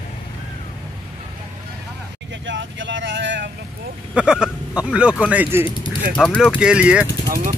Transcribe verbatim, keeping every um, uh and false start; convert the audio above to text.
चाचा आग जला रहा है हम लोग को। हम लोग को नहीं जी, हम लोग के लिए। हम लोग।